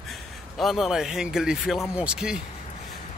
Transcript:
أنا رايحين، قال لي في la mosquée.